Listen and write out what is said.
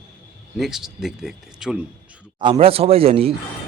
Next দেখতে দেখতে চলুন শুরু। আমরা সবাই জানি।